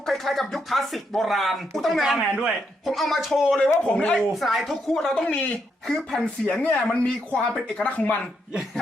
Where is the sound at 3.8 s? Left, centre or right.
Centre.